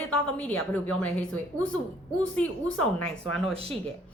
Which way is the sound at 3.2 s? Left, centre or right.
Left.